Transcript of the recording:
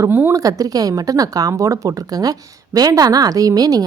ஒரு 3 கத்திரிக்காயை மட்டும் நான் காம்போடு போட்டிருக்கேங்க. வேண்டானா அதையுமே நீங்கள்